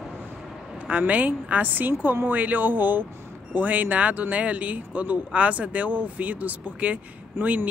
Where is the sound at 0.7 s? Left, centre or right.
Right.